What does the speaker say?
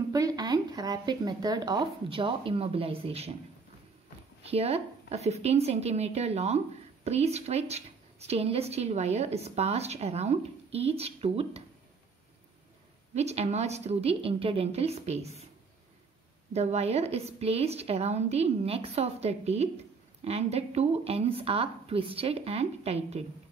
Simple and rapid method of jaw immobilization. Here, a 15 cm long pre-stretched stainless steel wire is passed around each tooth, which emerges through the interdental space. The wire is placed around the necks of the teeth and the two ends are twisted and tightened.